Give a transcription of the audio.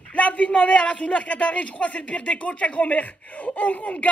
La vie de ma mère, là, sous l'air qatari, je crois que c'est le pire des coachs à grand-mère. On